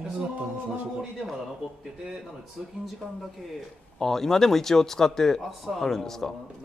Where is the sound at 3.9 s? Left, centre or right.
Centre.